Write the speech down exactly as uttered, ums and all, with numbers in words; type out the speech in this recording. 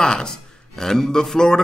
And the Florida.